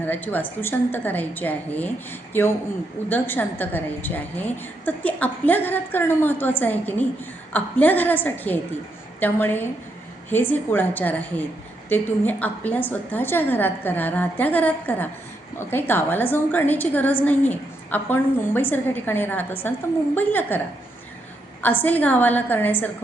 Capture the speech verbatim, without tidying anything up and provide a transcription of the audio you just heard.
घराची वास्तुशांत करायची आहे किंवा उदक शांत करायची आहे, तर ती आपल्या घरात करणं महत्त्वाचं आहे की नाही? आपल्या घरासाठी आहे ती. त्यामुळे हे जे कुळाचार आहेत ते तुम्ही आपल्या स्वतःच्या घरात करा, राहत्या घरात करा. काही गावाला जाऊन करण्याची गरज नाही आहे. आपण मुंबईसारख्या ठिकाणी राहत असाल तर मुंबईला करा, असेल गावाला करण्यासारखं.